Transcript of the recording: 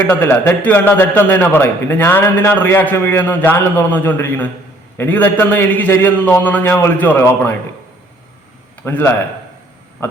കിട്ടത്തില്ല. തെറ്റ് കണ്ടാ തെറ്റെന്ന് തന്നെ പറയും. പിന്നെ ഞാൻ എന്തിനാണ് റിയാക്ഷൻ വീഡിയോ ഒന്നും ചാനലും തുറന്നു വെച്ചോണ്ടിരിക്കുന്നത്? എനിക്ക് തെറ്റെന്ന് എനിക്ക് ശരിയെന്ന് തോന്നണം, ഞാൻ വിളിച്ചു പറയും ഓപ്പണായിട്ട്. മനസ്സിലായ?